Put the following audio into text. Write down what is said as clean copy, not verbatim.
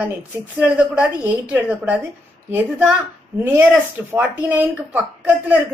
6 எழுதக்கூடாது, 8 எழுதக்கூடாது. எதுதான் நியரஸ்ட் 49க்கு பக்கத்தில் இருக்குது.